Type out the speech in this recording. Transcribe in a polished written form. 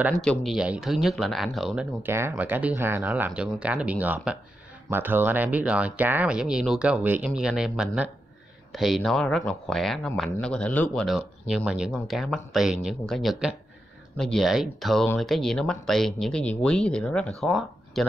Đánh chung như vậy, thứ nhất là nó ảnh hưởng đến con cá, và cái thứ hai nó làm cho con cá nó bị ngợp á. Mà thường anh em biết rồi, cá mà giống như nuôi cá Việt giống như anh em mình á, thì nó rất là khỏe, nó mạnh, nó có thể lướt qua được. Nhưng mà những con cá mắc tiền, những con cá Nhật á, nó dễ, thường thì cái gì nó mắc tiền, những cái gì quý thì nó rất là khó. Cho